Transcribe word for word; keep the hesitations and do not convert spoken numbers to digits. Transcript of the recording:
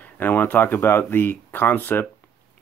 And I want to talk about the concept.